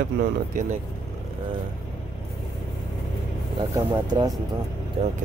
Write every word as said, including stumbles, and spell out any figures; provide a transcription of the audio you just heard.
No, no tiene uh, la cama atrás, entonces tengo que